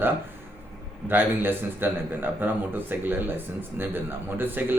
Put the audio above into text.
Driving লাইসেন্সটা নেবেন, আপনারা মোটরসাইকেলের লাইসেন্স নেবেন না। মোটরসাইকেল।